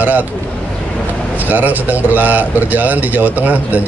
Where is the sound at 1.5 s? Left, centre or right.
Right.